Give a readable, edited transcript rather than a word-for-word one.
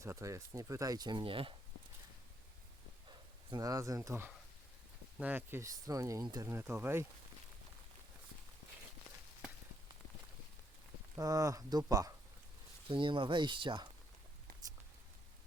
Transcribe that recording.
Co to jest? Nie pytajcie mnie. Znalazłem to na jakiejś stronie internetowej. A, dupa. Tu nie ma wejścia.